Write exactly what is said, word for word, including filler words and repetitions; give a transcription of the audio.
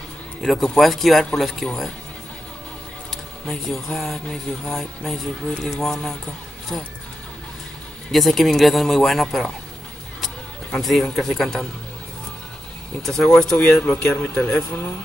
Y lo que pueda esquivar, pues lo esquivo, eh. Make you high, make you high, make you really wanna go. So. Ya sé que mi inglés no es muy bueno, pero antes digan que estoy cantando. Mientras hago esto, voy a desbloquear mi teléfono.